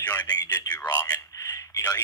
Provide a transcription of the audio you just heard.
The only thing he did do wrong. And, you know, he